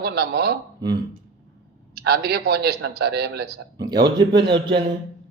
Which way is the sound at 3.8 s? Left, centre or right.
Centre.